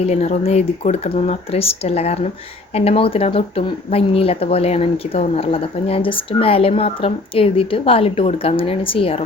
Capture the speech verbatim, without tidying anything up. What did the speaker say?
ഐലൈനറൊന്നും എഴുതി കൊടുക്കണമെന്നൊന്നും അത്ര ഇഷ്ടമല്ല. കാരണം എന്റെ മുഖത്തിനകത്തൊട്ടും ഭംഗിയില്ലാത്ത പോലെയാണ് എനിക്ക് തോന്നാറുള്ളത്. അപ്പോൾ ഞാൻ ജസ്റ്റ് മേലെ മാത്രം എഴുതിയിട്ട് വാലിട്ട് കൊടുക്കുക, അങ്ങനെയാണ് ചെയ്യാറ്.